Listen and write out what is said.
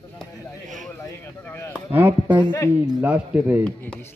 Half time की last red.